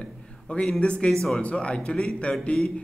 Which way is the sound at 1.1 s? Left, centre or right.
Centre.